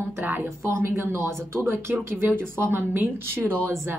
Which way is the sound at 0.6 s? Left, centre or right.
Right.